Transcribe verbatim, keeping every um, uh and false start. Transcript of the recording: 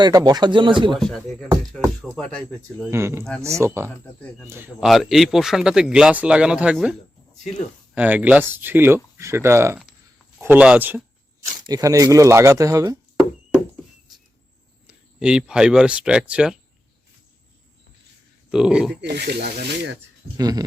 এটা বসার জন্য ছিল। বসার, এখানে সোফা টাইপের ছিল ওই হুম, ওখানে, সোফা। এখানটাতে এখানটাতে আর এই পোর্শনটাতে গ্লাস লাগানো থাকবে। ছিল। হ্যাঁ, গ্লাস ছিল, সেটা খোলা আছে। এখানে এগুলো লাগাতে হবে, এই ফাইবার স্ট্রাকচার তো। এইদিকে এই তো লাগানোই আছে। হুম হুম।